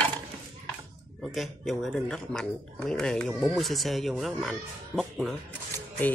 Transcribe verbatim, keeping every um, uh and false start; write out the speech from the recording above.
Ok, dùng gia đình rất là mạnh, mấy này dùng bốn mươi xê xê dùng rất là mạnh, bốc nữa. Thì.